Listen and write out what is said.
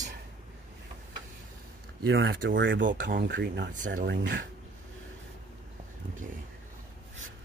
You don't have to worry about concrete not settling. Okay.